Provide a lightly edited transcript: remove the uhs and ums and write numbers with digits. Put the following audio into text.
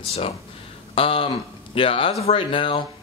So, yeah, as of right now,